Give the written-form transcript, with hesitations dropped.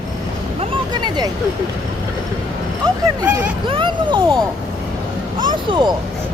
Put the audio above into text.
মামা ওখানে যাই, ওখানে যাই কেন? আসো।